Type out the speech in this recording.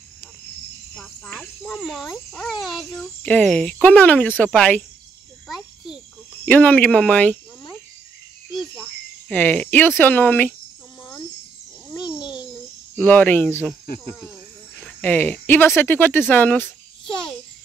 Papai, mamãe, Lorenzo. É. Como é o nome do seu pai? O pai Chico. E o nome de mamãe? Mamãe Isa. É. E o seu nome? Mamãe, menino. Lorenzo. Lorenzo. É. E você tem quantos anos? 6.